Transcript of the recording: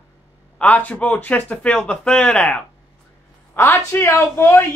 Archibald Chesterfield III out. Archie, old boy,